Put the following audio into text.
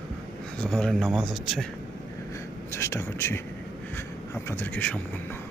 জোহরের নামাজ হচ্ছে, চেষ্টা করছি আপনাদেরকে সম্পূর্ণ।